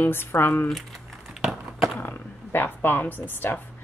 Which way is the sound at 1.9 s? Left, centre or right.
Left.